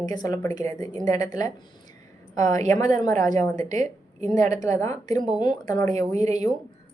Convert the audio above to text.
இங்கே சொல்லப்படுகிறது. இந்த இடத்துல யமதர்ம ராஜா வந்துட்டு இந்த இடத்துல தான் திரும்பவும் தன்னுடைய உயிரையும்.